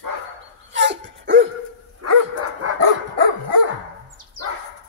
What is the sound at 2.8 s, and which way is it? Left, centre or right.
Dog, right.